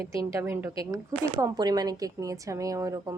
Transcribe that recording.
3টা Vento cake, খুবই কম পরিমাণে কেক নিয়েছি আমি, ওইরকম।